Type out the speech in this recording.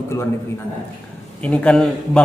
Ke luar negeri nanti. Ini kan Bang.